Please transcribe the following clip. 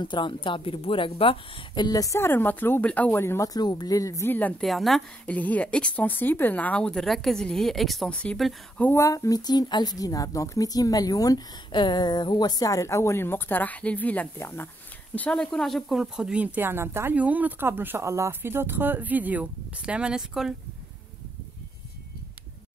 نتاع بير بورقبه. السعر المطلوب الأول المطلوب للفيلا نتاعنا اللي هي extensible، نعاود نركز اللي هي extensible، هو 200 ألف دينار، donc 200 مليون هو السعر الأول المقترح للفيلا نتاعنا. ان شاء الله يكون عجبكم ال produit نتاعنا نتاع اليوم، نتقابلوا ان شاء الله في d'autres vidéos. بسلامه الناس الكل.